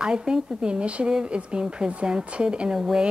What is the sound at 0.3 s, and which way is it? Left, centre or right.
Speech, right.